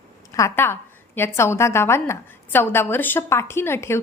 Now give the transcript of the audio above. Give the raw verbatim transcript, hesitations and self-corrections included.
आता या चौदा गावांना चौदा वर्ष पाठी न ठेवता.